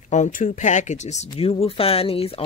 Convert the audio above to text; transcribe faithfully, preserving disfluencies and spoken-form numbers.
On two packages. You will find these on.